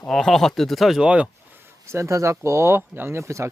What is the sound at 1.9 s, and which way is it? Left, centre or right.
Speech, right.